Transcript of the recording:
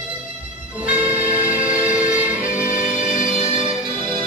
(no speech)